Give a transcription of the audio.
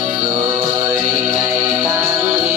Rồi ngày tháng.